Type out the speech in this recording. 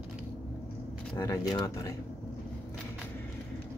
Радіатори.